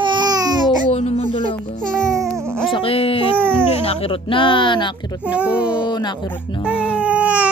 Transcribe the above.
Wow naman talaga. Masakit. Hindi, nakirot na. Nakirot na po. Nakirot na.